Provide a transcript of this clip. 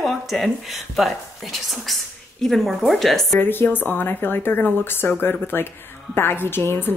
Walked in, but it just looks even more gorgeous. Here are the heels on. I feel like they're gonna look so good with like baggy jeans and